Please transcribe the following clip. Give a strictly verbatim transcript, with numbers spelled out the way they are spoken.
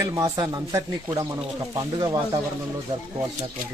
మాసాన్ని అంతటినీ కూడా మనం ఒక పండుగ వాతావరణంలో జరుపుకోవాల్సినటువంటి.